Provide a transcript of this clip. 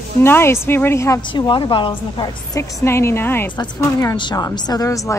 Nice, we already have two water bottles in the cart, $6.99. Let's come over here and show them. So there's